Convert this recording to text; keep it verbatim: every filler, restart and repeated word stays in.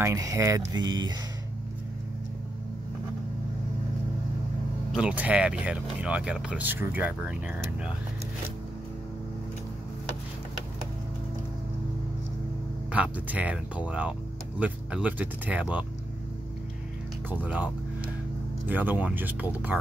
Mine had the little tab. You had to, you know, I gotta put a screwdriver in there and uh, pop the tab and pull it out. Lift, I lifted the tab up, pulled it out. The other one just pulled apart.